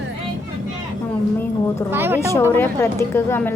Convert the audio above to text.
ನಮ್ಮ ಮಮ್ಮಿ ಹೋದ್ರು ನೋಡಿ. ಶೌರ್ಯ, ಪ್ರತೀಕಾಗ ಆಮೇಲೆ.